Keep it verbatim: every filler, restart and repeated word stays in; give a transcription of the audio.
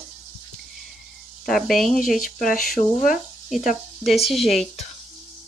Tá bem, gente, pra chuva e tá desse jeito.